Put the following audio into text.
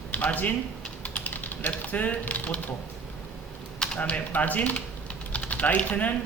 Margin left auto, 그 다음에 margin right는.